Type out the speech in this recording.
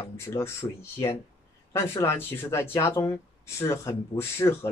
养殖了水仙，但是呢，其实在家中是很不适合。